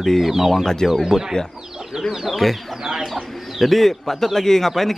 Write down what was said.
Di Mawang Kaja Ubud ya. Oke. Jadi Pak Tut lagi ngapain?